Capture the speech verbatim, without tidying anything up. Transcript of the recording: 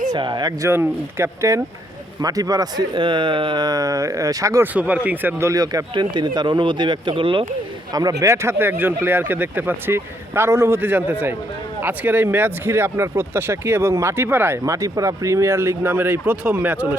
আচ্ছা, একজন captain মাটিপাড়া C- আহ, সাগর super কিংসের দলীয় ক্যাপ্টেন, তিনি তার অনুভূতি ব্যক্ত করলো। আমরা ব্যাট হাতে একজন প্লেয়ারকে দেখতে পাচ্ছি, তার অনুভূতি জানতে চাই। আজকের এই ম্যাচ ঘিরে আপনার প্রত্যাশা কি এবং মাটিপাড়ায় মাটিপাড়া প্রিমিয়ার লিগ নামের এই প্রথম ম্যাচ অনুষ্ঠিত।